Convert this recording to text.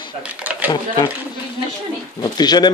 Požadavky už byly vznešený. No ty, že.